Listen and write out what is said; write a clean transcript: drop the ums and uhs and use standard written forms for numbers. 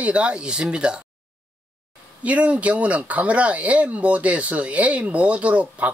있습니다. 이런 경우는 카메라 M 모드에서 A 모드로.